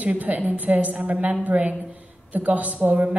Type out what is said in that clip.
Through putting him first and remembering the gospel,